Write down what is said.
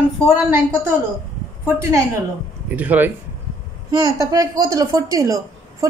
4 আর 9 কত হলো? 49 হলো। এটা সরাই। হ্যাঁ, তারপরে কত হলো? 40 হলো।